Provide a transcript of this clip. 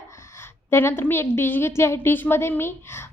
त्यानंतर मी एक डिश घेतली आहे. डिशमध्ये मी